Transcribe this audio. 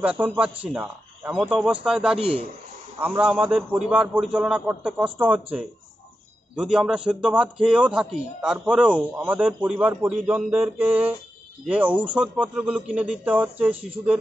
বেতন পাচ্ছি না, এমত অবস্থায় দাঁড়িয়ে আমরা আমাদের পরিবার পরিচালনা করতে কষ্ট হচ্ছে। যদি আমরা সেদ্ধ ভাত খেয়েও থাকি, তারপরেও আমাদের পরিবার পরিজনদেরকে যে ঔষধপত্রগুলো কিনে দিতে হচ্ছে, শিশুদের।